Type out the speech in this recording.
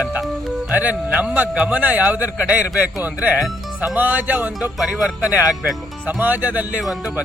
ಅಂತ. ಅಂದ್ರೆ ನಮ್ಮ ಗಮನ ಯಾವುದ್ರ ಕಡೆ ಇರಬೇಕು ಅಂದ್ರೆ ಸಮಾಜ ಒಂದು ಪರಿವರ್ತನೆ ಆಗ್ಬೇಕು, ಸಮಾಜದಲ್ಲಿ ಒಂದು.